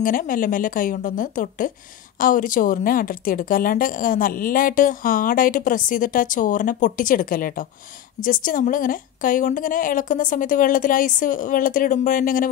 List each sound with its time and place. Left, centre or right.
0.0 s speech: left